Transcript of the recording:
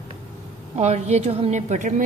और ये जो हमने बटर।